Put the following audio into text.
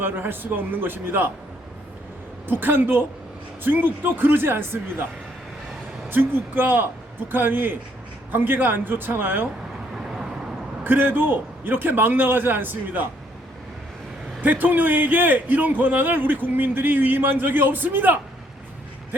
말을 할 수가 없는 것입니다. 북한도 중국도 그러지 않습니다. 중국과 북한이 관계가 안 좋잖아요. 그래도 이렇게 막 나가지 않습니다. 대통령에게 이런 권한을 우리 국민들이 위임한 적이 없습니다.